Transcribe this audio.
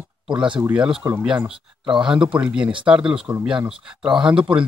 por la seguridad de los colombianos, trabajando por el bienestar de los colombianos, trabajando por el